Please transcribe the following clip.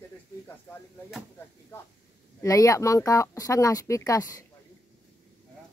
Laya man ka sanga pikas.